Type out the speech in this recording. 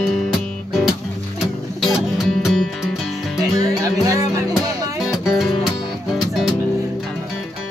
Hey, I mean, Where am I? Who am I? This is not my house. It doesn't matter.